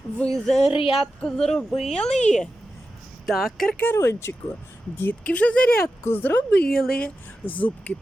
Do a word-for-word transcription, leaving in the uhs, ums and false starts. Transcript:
Ви зарядку зробили? Так, Каркарончику, дітки вже зарядку зробили. Зубки.